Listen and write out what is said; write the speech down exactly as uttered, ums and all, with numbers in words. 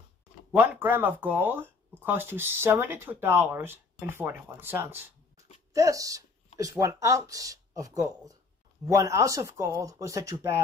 One gram of gold will cost you seventy-two dollars and forty-one cents. This is one ounce of gold. One ounce of gold will set you back.